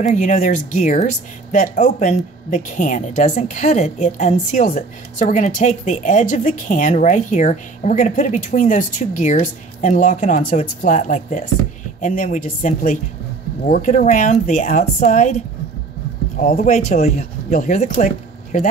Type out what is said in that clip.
You know there's gears that open the can. It doesn't cut it, it unseals it. So we're going to take the edge of the can right here and we're going to put it between those two gears and lock it on so it's flat like this. And then we just simply work it around the outside all the way till you'll hear the click. Hear that?